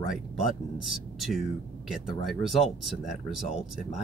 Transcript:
Right buttons to get the right results, and that results, in my